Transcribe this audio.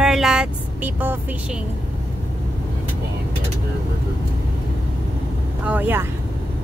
Are lots people fishing. Pond back there, river. Oh yeah.